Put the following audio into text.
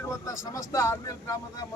ಇರುವಂತಹ ಸಮಸ್ತ ಆಲ್ಮೇಲ್ ಗ್ರಾಮದ.